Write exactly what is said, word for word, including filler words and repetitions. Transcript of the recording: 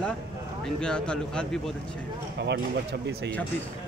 इनके ताल्लुकात भी बहुत अच्छे हैं। वार्ड नंबर छब्बीस है। छब्बीस।